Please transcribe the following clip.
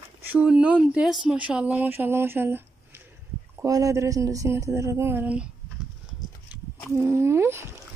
ሹኖ እንዴስ ማሻአላ ማሻአላ ማሻአላ ከኋላ ድረስ እንደዚህ ነው የተደረገው ማለት ነው።